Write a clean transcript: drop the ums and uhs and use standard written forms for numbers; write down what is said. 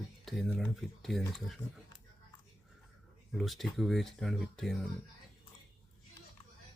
Fit ചെയ്യുന്നതാണ്. Fit ചെയ്തതിന് ശേഷം ഗ്ലൂ സ്റ്റിക്ക് ഉപയോഗിച്ചിട്ടാണ് ഫിറ്റ് ചെയ്യുന്നത്.